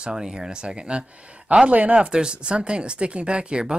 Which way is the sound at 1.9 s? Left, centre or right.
Right.